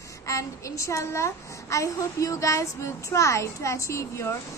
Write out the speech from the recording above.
And inshallah, I hope you guys will try to achieve your